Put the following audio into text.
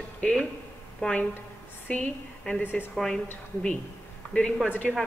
A, point C, and this is point B. During positive half.